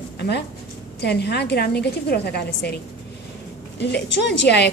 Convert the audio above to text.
ئەمە تەنها gram negative growth ەکە لەسەری. چۆن جیایە؟